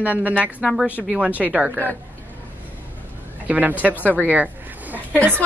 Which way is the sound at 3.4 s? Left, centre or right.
Centre.